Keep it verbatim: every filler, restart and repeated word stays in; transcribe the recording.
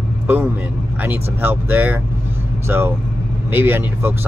Booming. I need some help there. So maybe I need to focus